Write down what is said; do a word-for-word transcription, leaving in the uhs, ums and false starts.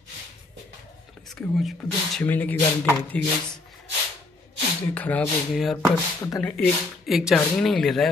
इसके कुछ पता नहीं छः महीने की गारंटी आई थी गाइस, ये ख़राब हो गए यार, पर पता नहीं एक एक चार्जिंग नहीं ले रहा है।